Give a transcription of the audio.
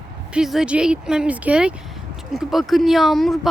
Pizzacıya gitmemiz gerek. Çünkü bakın yağmur.